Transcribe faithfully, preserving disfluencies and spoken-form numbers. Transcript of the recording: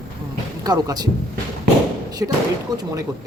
কারো কাছে, সেটা হেড কোচ মনে করতে।